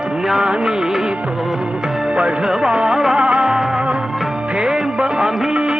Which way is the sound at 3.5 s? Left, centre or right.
Centre.